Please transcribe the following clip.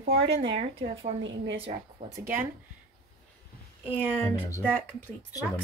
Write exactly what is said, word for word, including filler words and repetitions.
Pour it in there to form the igneous rock once again. And, And that completes the So rock.